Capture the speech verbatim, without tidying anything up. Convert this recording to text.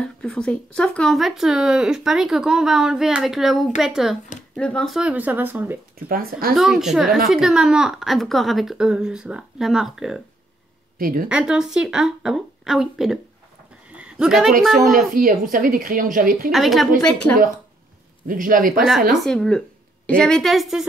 Plus foncé. Sauf qu'en fait, euh, je parie que quand on va enlever avec la houppette euh, le pinceau, et ben, ça va s'enlever. Tu penses? Ensuite, Donc, de la ensuite de maman, encore avec, euh, je sais pas, la marque euh, P deux. Intensive. Ah, ah bon? Ah oui, P deux. Donc avec la collection, maman, la fille, vous savez, des crayons que j'avais pris. Avec la poupette là. Vu que je l'avais pas, celle-là. voilà, C'est bleu. J'avais testé ça.